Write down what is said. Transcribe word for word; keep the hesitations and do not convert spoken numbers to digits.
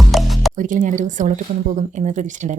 ഒരിക്കലും ഞാനൊരു solo trip ഒന്നും പോകും എന്ന് പ്രതീക്ഷിച്ചിട്ടുണ്ടായിരുന്നു.